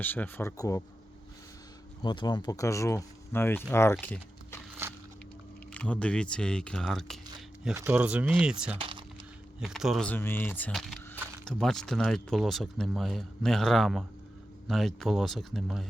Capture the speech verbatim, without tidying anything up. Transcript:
Ще фаркоп. От вам покажу навіть арки. От дивіться, які арки. Як хто розуміється, як хто розуміється, то бачите, навіть полосок немає. Не грама, навіть полосок немає.